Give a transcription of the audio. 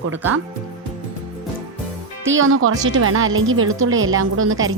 കൊടുക്കാം. തീ ഒന്ന് കുറച്ചിട്ട് വേണം, അല്ലെങ്കിൽ വെളുത്തുള്ളി എല്ലാം കൂടെ ഒന്ന് കരിഞ്ഞു.